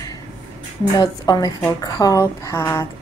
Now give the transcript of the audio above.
Not only for coal, but